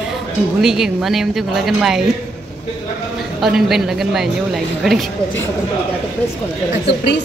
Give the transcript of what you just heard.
હું ભૂલી ગઈ, મને એમ થયું કે લગ્નમાં આવી, અરુણબેન લગ્નમાં આવી એવું લાગ્યું ઘડી. પછી ખબર પડી કે આ તો પ્રેસ કોન્ફરન્સ. તો પ્રેસ.